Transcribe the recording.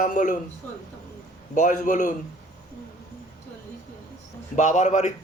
নাম বলুন, বয়স বলুন। বাবার বাড়ির।